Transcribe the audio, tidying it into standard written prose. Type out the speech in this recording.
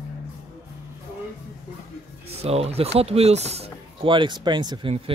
So the Hot Wheels quite expensive in